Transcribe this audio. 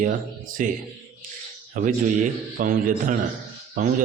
છે. હવે જોઈએ પાઉંજા ધાણા. પાઉંજા.